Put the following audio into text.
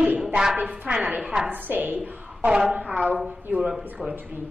That they finally have a say on how Europe is going to be.